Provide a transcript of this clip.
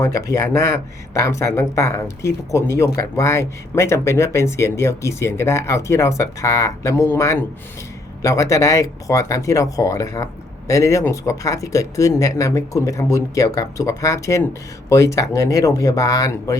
กับพญานาคตามศาลต่างๆ ที่ผู้คนนิยมกราบไหว้ ไม่จำเป็นว่าเป็นเศียรเดียวกี่เศียรก็ได้เอาที่เราศรัทธาและมุ่งมั่น เราก็จะได้พรตามที่เราขอนะครับและในเรื่องของสุขภาพที่เกิดขึ้น แนะนำให้คุณไปทำบุญเกี่ยวกับสุขภาพ เช่น บริจาคเงินให้โรงพยาบาลบริ